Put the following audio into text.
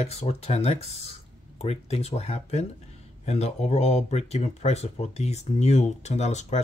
X or 10x, great things will happen. And the overall break-even prices for these new $10 scratch.